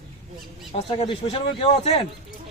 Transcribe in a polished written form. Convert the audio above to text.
5 টাকা 20 পয়সার উপর কেউ আছেন?